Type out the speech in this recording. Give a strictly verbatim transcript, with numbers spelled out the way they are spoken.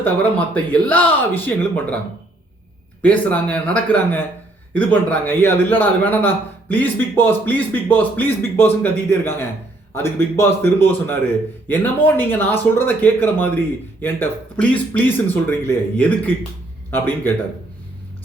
தவிர மற்ற எல்லா விஷயங்களும் பண்றாங்க. பேசுறாங்க, நடக்கிறாங்க, இது பண்றாங்க. ஏ அது இல்லடா, அது வேணாம்டா, please Bigg Boss, please Bigg Boss, please Bigg Boss கத்திக்கிட்டே இருக்காங்க. அதுக்கு பிக் பாஸ் திரும்ப சொன்னாரு, என்னமோ நீங்க நான் சொல்றதை கேட்கிற மாதிரி என்கிட்ட ப்ளீஸ் ப்ளீஸ்ன்னு சொல்றீங்களே, எதுக்கு அப்படின்னு கேட்டார்.